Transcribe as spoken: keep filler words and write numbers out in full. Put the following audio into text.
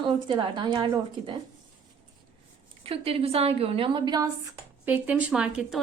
Orkidelerden, yerli orkide. Kökleri güzel görünüyor ama biraz beklemiş markette.